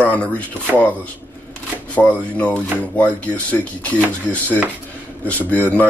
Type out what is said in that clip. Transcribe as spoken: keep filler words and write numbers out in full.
Trying to reach the fathers. Fathers, you know, your wife gets sick, your kids get sick. This would be a nice.